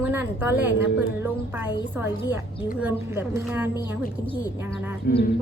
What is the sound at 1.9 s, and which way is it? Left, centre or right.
A woman's voice, centre.